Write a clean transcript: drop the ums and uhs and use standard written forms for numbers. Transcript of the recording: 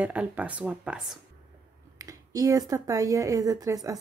Al paso a paso. Y esta talla es de 3 a